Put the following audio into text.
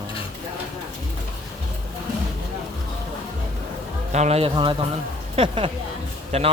ทำอะไรจะทำอะไรตรงนั้น จะนอน